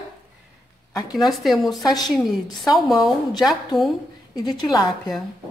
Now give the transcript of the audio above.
Aqui nós temos sashimi de salmão, de atum e de tilápia.